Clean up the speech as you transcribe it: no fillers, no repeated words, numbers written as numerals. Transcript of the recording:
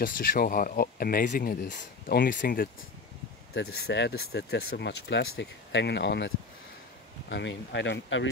Just to show how amazing it is. The only thing that is sad is that there's so much plastic hanging on it. I mean, I